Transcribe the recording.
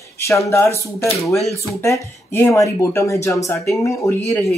शानदार सूट है, royal suit है। ये हमारी बॉटम है जाम साटिन में और ये रहे।